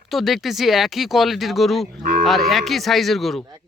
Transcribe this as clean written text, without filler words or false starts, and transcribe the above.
তো দেখতেছি একই কোয়ালিটির গরু আর একই সাইজের গরু।